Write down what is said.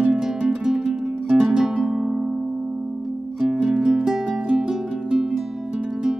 (no speech)